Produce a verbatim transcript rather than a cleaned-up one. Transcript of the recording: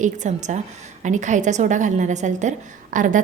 एक चमचा आणि खायचा सोडा घालणार असाल तर अर्धा.